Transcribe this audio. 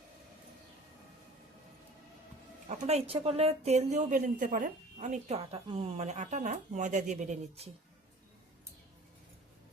আপনারা ইচ্ছে করলে তেল দিয়েও বেলে নিতে পারেন, আমি একটু আটা, মানে আটা না, ময়দা দিয়ে বেলে নিচ্ছি।